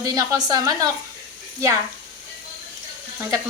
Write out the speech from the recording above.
Din ako sa manok. Yeah. Hanggat